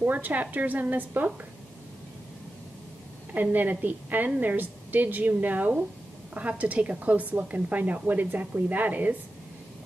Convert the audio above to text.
4 chapters in this book. And then at the end there's Did You Know? I'll have to take a close look and find out what exactly that is.